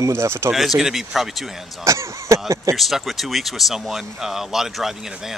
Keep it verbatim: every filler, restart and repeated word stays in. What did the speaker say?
With our photography. It's going to be probably two hands on. Uh, you're stuck with two weeks with someone, uh, a lot of driving in a van.